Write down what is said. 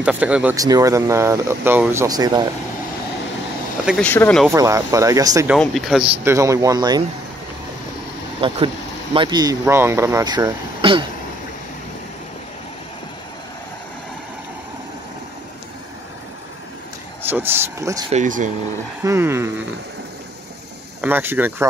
Definitely looks newer than those, I'll say that. I think they should have an overlap, but I guess they don't because there's only one lane. I might be wrong, but I'm not sure. So it's split phasing. I'm actually going to cross.